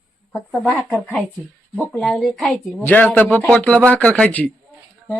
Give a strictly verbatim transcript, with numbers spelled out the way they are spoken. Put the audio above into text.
फक्त भाकर खायची, भूक लागली खायची, भूक लागली जास्त प- पोटला भाकर खायची.